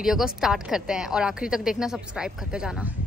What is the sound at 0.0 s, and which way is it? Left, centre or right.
A woman's voice, centre.